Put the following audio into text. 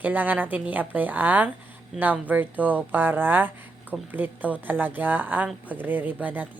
Kailangan natin i-apply ang number 2 para complete daw talaga ang pagre-rebond natin.